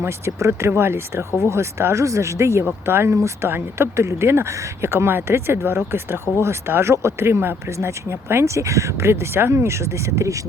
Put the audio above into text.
Про тривалість страхового стажу завжди є в актуальному стані. Тобто людина, яка має 32 роки страхового стажу, отримає призначення пенсії при досягненні 60-річного.